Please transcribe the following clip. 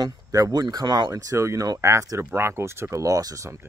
That wouldn't come out until, you know, after the Broncos took a loss or something.